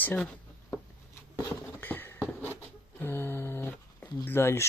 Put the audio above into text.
Далі.